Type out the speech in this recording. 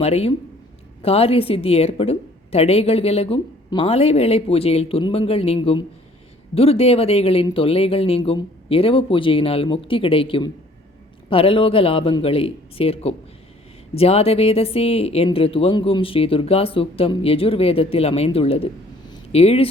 மறையும், காரிய சித்தி ஏற்படும், தடைகள் விலகும், மாலை வேளை பூஜையில் துன்பங்கள் நீங்கும், துர்தேவதைகளின் தொல்லைகள் நீங்கும், இரவு பூஜையினால் முக்தி கிடைக்கும், பரலோக லாபங்களை சேர்க்கும். ஜாதவேதசே என்று துவங்கும் ஸ்ரீ துர்கா சூக்தம் யஜுர்வேதத்தில் அமைந்துள்ளது. 7.